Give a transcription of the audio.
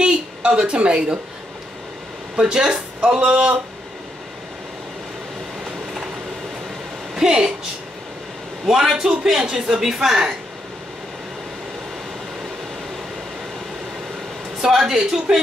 Meat of the tomato, but just a little pinch. 1 or 2 pinches will be fine. So I did 2 pinches.